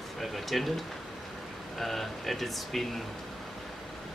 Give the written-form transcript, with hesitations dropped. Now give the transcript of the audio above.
I've attended, and it's been